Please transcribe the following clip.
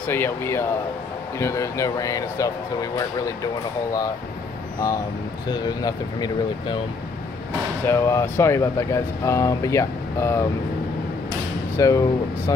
So yeah, we, you know, there's no rain and stuff, so we weren't really doing a whole lot. So there's nothing for me to really film. So sorry about that, guys. But yeah, so.